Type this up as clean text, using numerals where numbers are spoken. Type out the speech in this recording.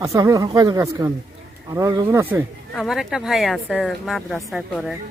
আচ্ছা, আপনি এখন কয়জন কাজ করেন? আরো দুজন আছে? আমার একটা ভাই আছে, মাদ্রাসায় পড়ে।